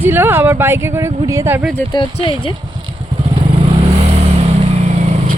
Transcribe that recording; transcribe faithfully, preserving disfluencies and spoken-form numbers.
ছিল, আবার বাইকে করে ঘুরিয়ে তারপরে যেতে হচ্ছে। এই যে।